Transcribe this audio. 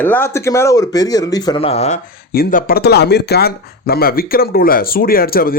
எல்லாத்துக்கும் மேலே ஒரு பெரிய ரிலீஃப் என்னன்னா, இந்த படத்தில் அமீர் கான் நம்ம விக்ரம் 2ல சூர்யா நடிச்சா.